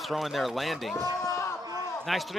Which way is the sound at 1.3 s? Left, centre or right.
Left.